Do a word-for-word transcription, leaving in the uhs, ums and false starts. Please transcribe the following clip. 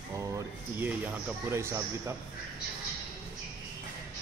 और ये यहाँ का पूरा हिसाब किताब।